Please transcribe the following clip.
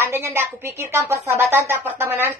Seandainya ndak kupikirkan persahabatan ta, pertemanan